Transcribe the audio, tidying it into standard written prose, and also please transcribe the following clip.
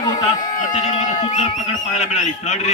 होता आणि त्याच्यावर सुंदर पकड पाहायला मिळाली. थर्ड.